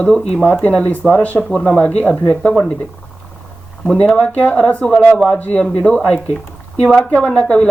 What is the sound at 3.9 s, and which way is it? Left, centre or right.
Speech, centre.